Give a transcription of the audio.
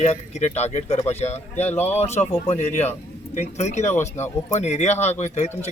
कितें टार्गेट करपाचें आहा, there lots of open area, थंय कित्याक वचना? ओपन एरिया आहा पळय, थंय तुमचें.